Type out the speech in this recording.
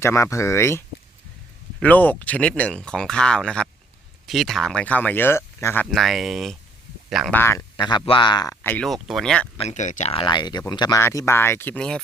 จะมาเผย โรคชนิดหนึ่งของข้าวนะครับ ที่ถามกันเข้ามาเยอะนะครับใน หลังบ้านนะครับ ว่าไอ้โรคตัวเนี้ยมันเกิดจากอะไร เดี๋ยวผมจะมาอธิบายคลิปนี้ให้